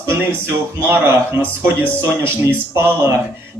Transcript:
Спинився у хмарах, на сході сонячний спалах.